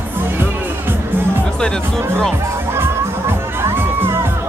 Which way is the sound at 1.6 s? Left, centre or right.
Centre.